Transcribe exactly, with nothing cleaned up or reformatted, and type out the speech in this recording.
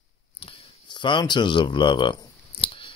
Fountains of lava.